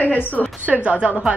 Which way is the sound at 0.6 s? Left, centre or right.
Right.